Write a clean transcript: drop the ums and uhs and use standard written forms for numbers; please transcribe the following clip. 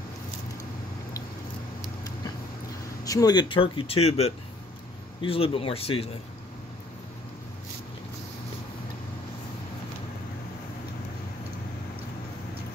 Some really good turkey too, but use a little bit more seasoning.